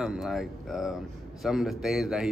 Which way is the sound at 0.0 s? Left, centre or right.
Centre.